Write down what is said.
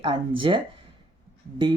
5, D.